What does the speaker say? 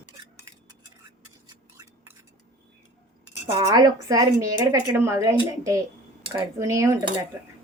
పాలు ఒకసారి మీగడ కట్టడం మొదలైందంటే కడుతూనే ఉంటుంది అట్లా.